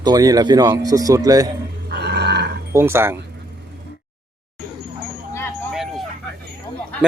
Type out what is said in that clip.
ตัวนี้แหละพี่น้องสุดๆเลย โครงสร้าง